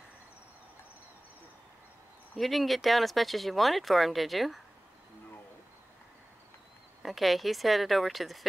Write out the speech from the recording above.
You didn't get down as much as you wanted for him, did you? No. Okay, he's headed over to the